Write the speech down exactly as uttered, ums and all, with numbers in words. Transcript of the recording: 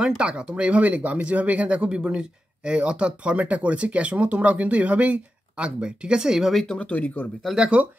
টাকা। তোমরা এভাবেই লিখবে। আমি যেভাবে এখানে দেখো বিবরণী অর্থাৎ ফরম্যাটটা করেছি ক্যাশ মেমো, তোমরাও কিন্তু এভাবেই আঁকবে, ঠিক আছে? এইভাবেই তোমরা তৈরি করবে। তাহলে দেখো।